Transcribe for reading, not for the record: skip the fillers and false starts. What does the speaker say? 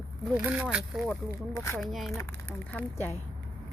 ลูกมันน้อยโพด ลูกมันบ่ค่อยใหญ่เนาะต้องทำใจ